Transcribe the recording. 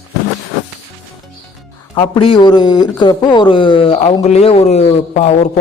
அப்படி ஒரு இருக்கிறப்போ ஒரு அவங்களையே ஒரு.